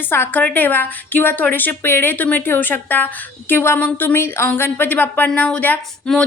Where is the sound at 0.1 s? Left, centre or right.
Centre.